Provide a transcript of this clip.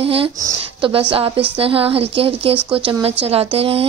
हैं। तो बस आप इस तरह हल्के हल्के इसको चम्मच चलाते रहें।